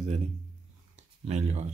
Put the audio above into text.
Melhor.